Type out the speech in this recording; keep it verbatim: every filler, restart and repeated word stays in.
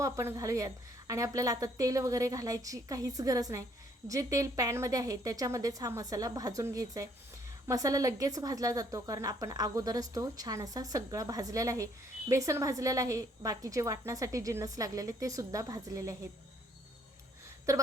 आपण घालूयात. आणि आपल्याला आता तेल वगैरे घालायची काहीच गरज नाही. जे तेल पॅनमध्ये आहे त्याच्यामध्येच हा मसाला भाजून घ्यायचा आहे. मसाला लगेच भाजला जातो, कारण आपण अगोदरच तो छान असा सगळा भाजलेला आहे. बेसन भाजलेलं आहे, बाकीचे वाटण्यासाठी जिन्नस लागलेले ते सुद्धा भाजलेले आहेत. तर.